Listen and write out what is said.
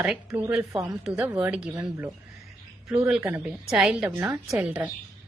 Correct plural form to the word given below. Plural கண்டுபிடிக்கும். Child அப்படின்னா children.